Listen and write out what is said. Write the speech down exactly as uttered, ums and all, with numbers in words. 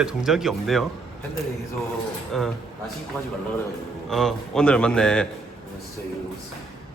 동작이 없네요. 팬들이 계속 어, 나 신고 하지 말라 그래가지고 어 오늘 맞네. 오늘 진짜 이러고 있어.